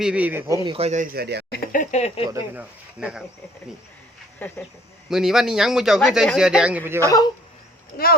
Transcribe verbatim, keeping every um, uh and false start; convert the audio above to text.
พี่พี่พี่ผมนี่ค่อยใส่เสื้อแดงโทษด้วยพี่น้องนะครับ นี่ มื้อนี้วันนี้หยังมื้อเจ้าคือใส่เสื้อแดงนี่เป็นจังได เอ้า เรา